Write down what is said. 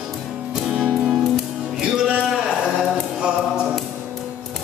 You and I have a hard time.